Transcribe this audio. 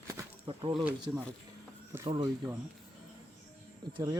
Petrol ഒഴിച്ച് petrol ഒഴിക്കുവാണ്. ചെറിയ.